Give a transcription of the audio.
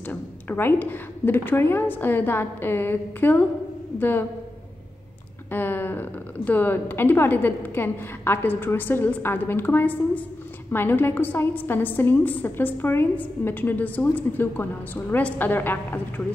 Right? The bacteria that kill the antibiotic that can act as bactericidals are the vancomycins, aminoglycosides, penicillins, cephalosporins, metronidazoles, and fluconazole. Rest other act as bactericidals.